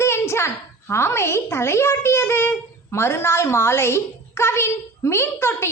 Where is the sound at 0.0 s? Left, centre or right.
Left.